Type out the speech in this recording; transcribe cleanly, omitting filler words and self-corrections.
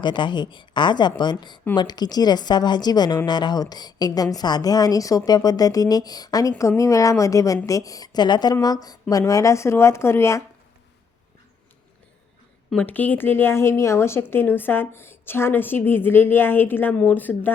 आहे. आज आपण मटकीची रस्सा भाजी बनवणार आहोत. एकदम साध्या आणि सोप्या पद्धतीने आणि कमी वेळामध्ये बनते. चला तर मग बनवायला सुरुवात करूया. मटकी घेतलेली आहे मी आवश्यकतेनुसार, छान अशी भिजलेली आहे, तिला मोडसुद्धा.